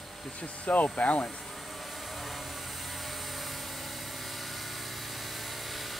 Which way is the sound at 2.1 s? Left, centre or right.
Centre.